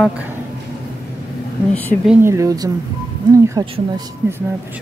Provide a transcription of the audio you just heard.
Ни себе, ни людям. Ну, не хочу носить, не знаю почему.